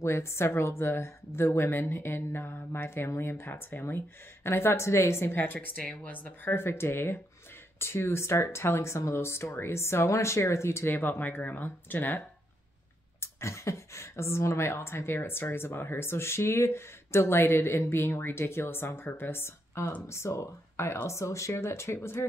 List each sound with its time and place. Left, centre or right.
0.0 s speech: left
13.2 s speech: left